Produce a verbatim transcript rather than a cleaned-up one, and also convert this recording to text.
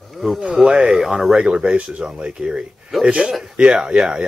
who play on a regular basis on Lake Erie. It's- No kidding. Yeah, yeah, yeah.